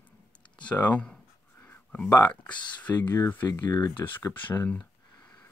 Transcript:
So, box, figure, figure, description.